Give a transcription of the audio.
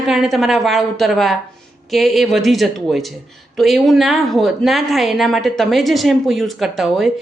કારણે તમારા વાળ ઉતરવા કે એ વધી જતું હોય છે. તો એવું ના થાય એના માટે તમે જે શેમ્પૂ યુઝ કરતા હોય.